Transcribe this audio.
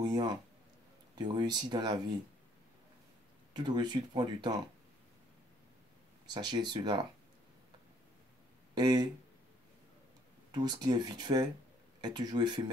Brillant, de réussir dans la vie. Toute réussite prend du temps. Sachez cela. Et tout ce qui est vite fait est toujours éphémère.